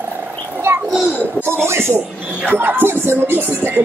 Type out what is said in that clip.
Todo eso, que la fuerza de los dioses te acompañe.